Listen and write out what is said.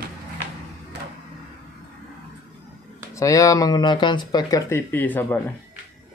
Saya menggunakan speaker TV sahabat.